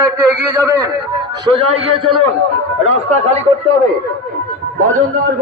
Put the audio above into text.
একটু এগিয়ে যাবেন, সোজা এগিয়ে চলুন, রাস্তা খালি করতে হবে। ভজনদার।